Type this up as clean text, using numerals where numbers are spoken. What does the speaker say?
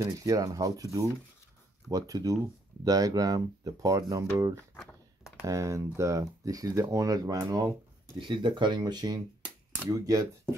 Is here on how to do, what to do, diagram, the part numbers, and this is the owner's manual. This is the cutting machine. You get